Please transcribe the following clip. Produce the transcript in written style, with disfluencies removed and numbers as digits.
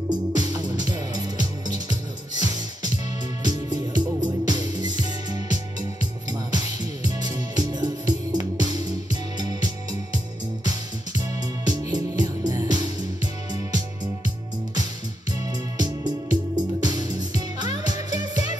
I would love to hold you close and give you an overdose of my pure, tender loving. Hear me out now. Because I want your